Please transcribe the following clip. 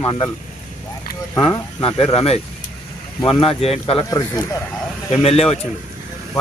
మండల్. నా పేరు రమేష్. మొన్న జాయింట్ కలెక్టర్ వచ్చిండు, ఎమ్మెల్యే వచ్చిండు.